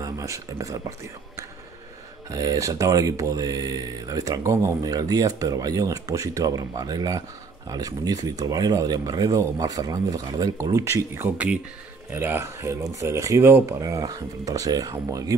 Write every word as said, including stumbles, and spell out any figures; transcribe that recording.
Nada más empezar el partido. Eh, saltaba el equipo de David Trancón con Miguel Díaz, Pedro Bayón, Espósito, Abraham Varela, Alex Muñiz, Víctor Valero, Adrián Berredo, Omar Fernández, Gardel, Colucci y Coqui. Era el once elegido para enfrentarse a un buen equipo.